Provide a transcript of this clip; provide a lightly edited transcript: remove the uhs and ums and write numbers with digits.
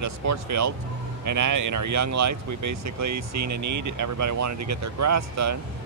A sports field, and in our young life, we basically seen a need. Everybody wanted to get their grass done.